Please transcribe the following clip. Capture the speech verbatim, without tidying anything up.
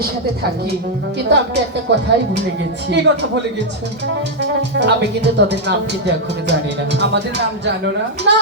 সাথে থাকি, কিন্তু আমি তো একটা কথাই ভুলে গেছি। কি কথা বলে গেছো? আমি কিন্তু তোদের নাম কিন্তু এখনো জানি না। আমাদের নাম জানো না? না।